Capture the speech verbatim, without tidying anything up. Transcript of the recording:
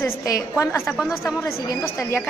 Este, ¿cuándo, ¿hasta cuándo estamos recibiendo? Hasta el día